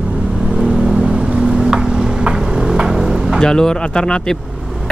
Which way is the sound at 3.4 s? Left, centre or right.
Centre.